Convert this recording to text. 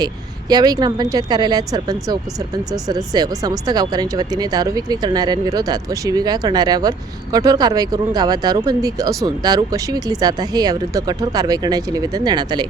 यावेळी ग्रामपंचायत कार्यालयात सरपंच, उपसरपंच, सदस्य व समस्त गावकऱ्यांच्या वतीने दारू विक्री करणाऱ्यांविरोधात व शिवीगाळ करणाऱ्यावर कठोर कारवाई करून गावात दारूबंदी असून दारू कशी विकली जात आहे याविरुद्ध कठोर कारवाई करण्याचे निवेदन देण्यात आले.